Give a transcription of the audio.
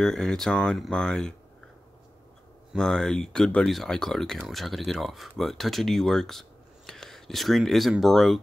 And it's on my good buddy's iCloud account, which I gotta get off. But TouchID works. The screen isn't broke.